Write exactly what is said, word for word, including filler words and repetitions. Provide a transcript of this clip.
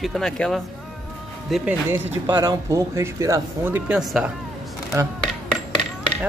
Fica naquela dependência de parar um pouco, respirar fundo e pensar, tá? É.